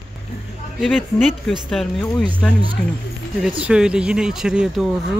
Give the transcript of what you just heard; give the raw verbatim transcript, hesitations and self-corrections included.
Evet, net göstermiyor. O yüzden üzgünüm. Evet, şöyle yine içeriye doğru.